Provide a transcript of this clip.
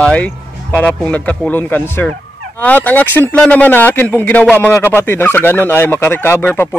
Ay para pong nagka-colon cancer. At ang action plan naman na akin pong ginawa, mga kapatid, nang sa ganun ay makarecover pa po.